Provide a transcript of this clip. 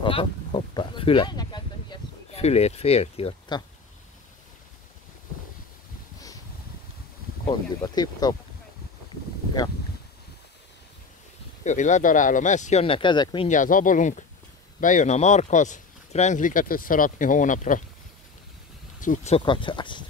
Aha, hoppá, füle. Fülét félti ott a kondiba tip-top. Ja. Jó, én ledarálom ezt, jönnek ezek mindjárt, zabolunk. Bejön a markasz, tranzliket összerakni hónapra. Cuccokat, azt.